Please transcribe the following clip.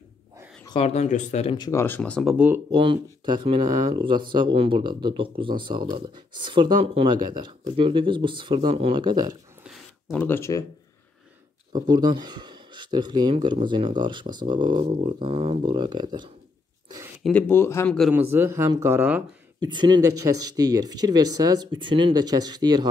Yuxarıdan göstərim ki, qarışmasın. Bax, bu 10 təxminən uzatsaq 10 buradadır, 9-dan sağdadır. 0-dan 10-a qədər. Bax, gördüyünüz bu 0-dan 10-a qədər. Onu da ki, bax, buradan ştrixləyim, qırmızı ilə qarışmasın. Bax, buradan bura qədər. İndi bu həm qırmızı, həm qara, üçünün də kəsişdiyi yer. Fikir versəz, üçünün də kəsişdiyi yer.